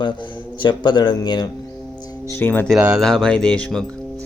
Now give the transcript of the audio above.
చెప్పదొడంగెను. Shrimati Radhabai Deshmukh.